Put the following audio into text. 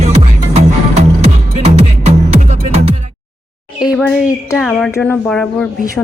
এইবারের ঈদটা আমার জন্য বরাবর ভীষণ।